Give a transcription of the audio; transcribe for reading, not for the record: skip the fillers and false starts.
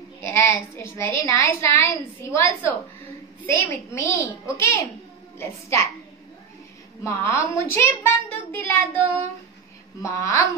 Yes, it's very nice rhymes. You also say with me. Okay, let's start. माँ मुझे बंदूक दिला दो, माँ।